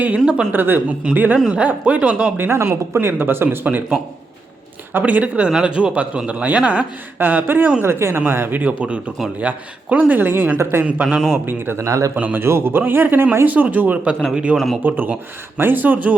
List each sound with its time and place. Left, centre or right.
0.2 s speech: centre
0.5 s speech: right
2.4 s speech: right
4.9 s speech: right
7.2 s speech: right
11.0 s speech: centre
11.4 s speech: right
11.9 s a man's voice: right
12.1 s speech: right
12.4 s speech: right; by 14.6 s centre
14.8 s speech: right